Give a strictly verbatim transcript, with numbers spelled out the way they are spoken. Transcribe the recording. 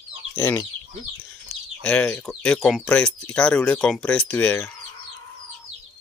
Ĩni. Eh, ĩ compressed, ikara rĩu rĩ compressed wega.